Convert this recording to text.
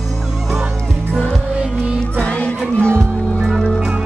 คนที่เคยมีใจกันอยู่